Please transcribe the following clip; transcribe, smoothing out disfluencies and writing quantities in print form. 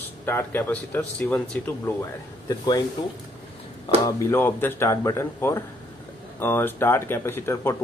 Start capacitor C1 C2 blue wire that going to below of the start button for start capacitor for.